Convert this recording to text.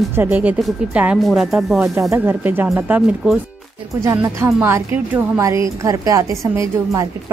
चले गए थे क्योंकि टाइम हो रहा था बहुत ज़्यादा, घर पे जाना था मेरे को जाना था मार्केट, जो हमारे घर पे आते समय जो मार्केट।